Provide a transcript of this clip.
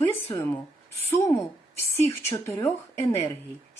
Записуємо суму всіх чотирьох енергій.